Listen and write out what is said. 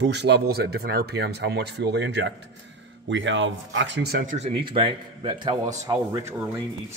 Boost levels at different RPMs, how much fuel they inject. We have oxygen sensors in each bank that tell us how rich or lean each